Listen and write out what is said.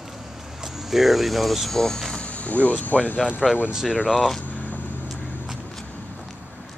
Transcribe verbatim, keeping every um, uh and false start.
Barely noticeable. The wheel was pointed down, you probably wouldn't see it at all.